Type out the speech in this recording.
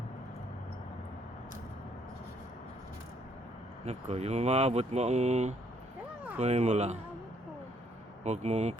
Nako, yung maabot mo ang kunin mo lang. Naabot ko. Huwag mong